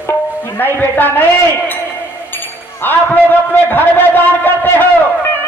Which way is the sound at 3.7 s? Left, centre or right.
Left.